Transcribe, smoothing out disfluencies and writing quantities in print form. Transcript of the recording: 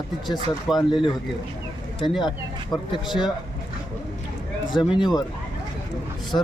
मातीचे सर्प आणलेले होते. त्यांनी प्रत्यक्ष जमिनीवर.